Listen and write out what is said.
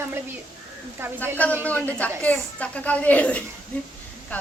നമ്മൾ ചക്ക തിന്നുകൊണ്ട് ചക്ക കവിത എഴുതി.